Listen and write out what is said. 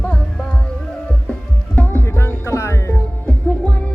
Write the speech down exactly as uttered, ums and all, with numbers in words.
Ikang kalai.